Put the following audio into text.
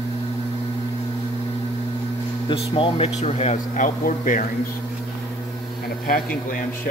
This small mixer has outboard bearings and a packing gland